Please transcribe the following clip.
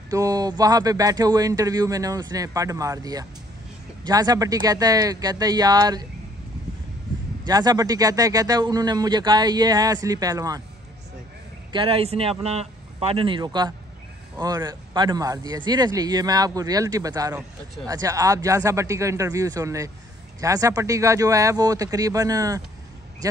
तो वहाँ पे बैठे हुए इंटरव्यू में ना उसने पड मार दिया। झांसा भट्टी कहता है यार, झांसा भट्टी कहता है उन्होंने मुझे कहा ये है असली पहलवान, कह रहा है इसने अपना पड नहीं रोका और पड मार दिया। सीरियसली ये मैं आपको रियलिटी बता रहा हूँ। अच्छा, आप झांसा भट्टी का इंटरव्यू सुन ले। झांसा भट्टी का जो है वो तकरीबन।